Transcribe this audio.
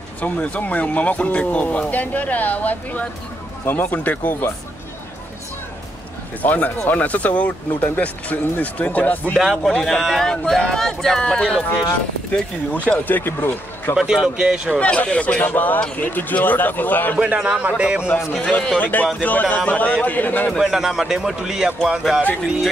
So mama kun take over. Dandora wapi? Mama kun take over. Ona, sasa wewe utaambia stranger. Buda yako ni nani? Buda yako, tupatie location. Cheki, usha cheki bro. Tupatie location. Tupatie location. Namba yake tujue wazazi wake. Hebu enda na mademu, sikize hiyo story kwanza. Hebu enda na mademu. Hebu enda na mademu, tulia kwanza. Tulia.